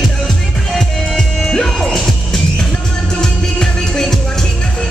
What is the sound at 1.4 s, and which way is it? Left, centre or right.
Music, left.